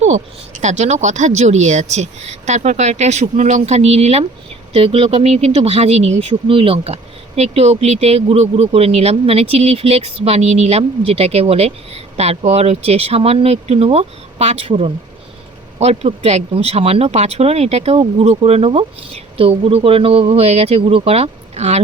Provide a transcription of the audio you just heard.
তো তার জন্য কথা জড়িয়ে যাচ্ছে। তারপর কয়েকটা শুকনো লঙ্কা নিয়ে নিলাম। তো এগুলোকে আমি কিন্তু ভাজিনি, ওই শুকনোই লঙ্কা একটু ওকলিতে গুঁড়ো গুঁড়ো করে নিলাম, মানে চিলি ফ্লেক্স বানিয়ে নিলাম যেটাকে বলে। তারপর হচ্ছে সামান্য একটু নেবো পাঁচ ফোড়ন, অল্প একটু একদম সামান্য পাঁচ ফোড়ন, এটাকেও গুঁড়ো করে নেবো। তো গুঁড়ো করে নেবো, হয়ে গেছে গুঁড়ো করা। আর।